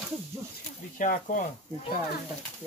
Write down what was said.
بیکاکن.